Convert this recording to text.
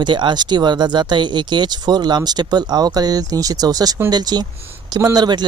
इथे आष्टी वर्धा जात आहे AKH 4 लांब स्टेपल. आवक आलेली 364 क्विंटलची. किमान दर भेटले.